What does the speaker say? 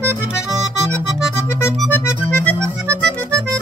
(no speech)